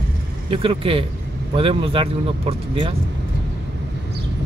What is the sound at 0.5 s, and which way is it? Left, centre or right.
Speech, right.